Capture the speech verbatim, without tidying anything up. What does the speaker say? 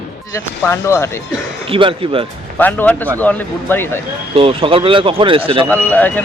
যাচ্ছি পান্ডুয়া হাটে। কিবার কিবার? পান্ডুয়া হাটটা শুধু অনলি বুধবারই হয়। তো সকালবেলা কখন এসেছেন? সকাল এখানে।